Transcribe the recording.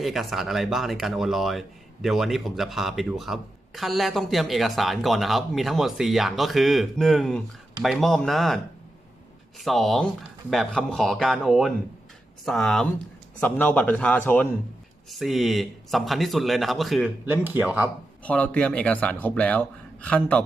เอกสารอะไรบ้างในการโอนลอย เดี๋ยววันนี้ผมจะพาไปดูครับ ขั้นแรกต้องเตรียมเอกสารก่อนนะครับ มีทั้งหมด 4 อย่างก็คือ 1. ใบมอบอำนาจ 2. แบบคำขอการโอน 3. สำเนาบัตรประชาชน 4. สำคัญที่สุดเลยนะครับก็คือเล่มเขียวครับ พอเราเตรียมเอกสารครบแล้ว ขั้นต่อ